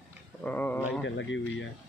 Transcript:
लाइटें लगी हुई है।